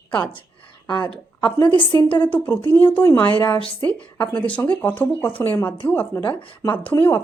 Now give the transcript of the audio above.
কাজ। আর আপনাদের সেন্টারে তো প্রতিনিয়তই মায়েরা আসছে, আপনাদের সঙ্গে কথোপকথনের মাধ্যমেও।